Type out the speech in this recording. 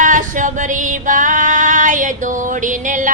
શબરીબાઈ દોડીને.